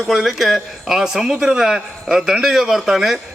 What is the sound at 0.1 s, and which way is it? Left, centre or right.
A man's voice, centre.